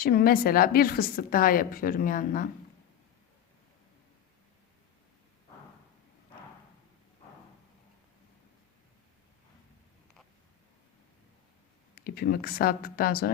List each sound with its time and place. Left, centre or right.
0.0 s a woman's voice: left
11.9 s a woman's voice: left